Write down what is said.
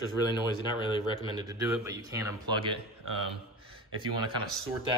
It's really noisy, not really recommended to do it, but you can unplug it. If you want to kind of sort that.